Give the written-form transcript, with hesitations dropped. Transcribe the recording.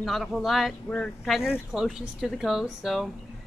Not a whole lot. We're kind of closest to the coast, so.